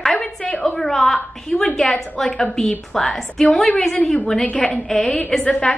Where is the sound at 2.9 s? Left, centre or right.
Centre.